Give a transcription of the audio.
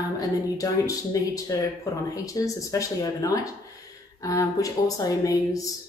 And then you don't need to put on heaters, especially overnight, which also means